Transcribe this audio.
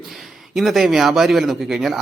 ഇന്നത്തെ വ്യാപാരി വില നോക്കിക്കഴിഞ്ഞാൽ.